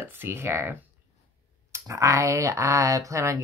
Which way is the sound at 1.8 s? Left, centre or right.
Right.